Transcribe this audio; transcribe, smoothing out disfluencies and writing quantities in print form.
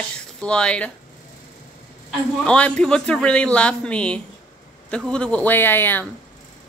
Floyd. I want people to really love me. The way I am.